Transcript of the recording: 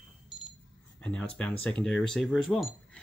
And now it's bound the secondary receiver as well.